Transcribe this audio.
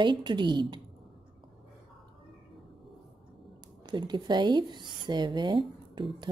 Write read. 25/7.